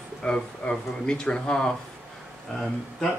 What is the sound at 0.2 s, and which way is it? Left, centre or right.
Speech, centre.